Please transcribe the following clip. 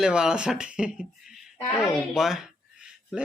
बाळासाठी. ओ बाय. लय.